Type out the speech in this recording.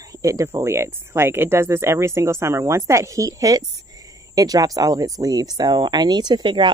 It defoliates. Like, it does this every single summer. Once that heat hits, it drops all of its leaves. So I need to figure out